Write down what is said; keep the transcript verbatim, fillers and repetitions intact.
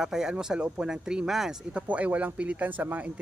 Tatayaan mo sa loob po ng three months. Ito po ay walang pilitan sa mga.